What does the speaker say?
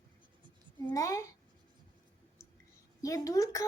Ne? Ya dur.